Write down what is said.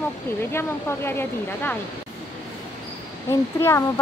Qui, vediamo un po' che aria tira, dai. Entriamo.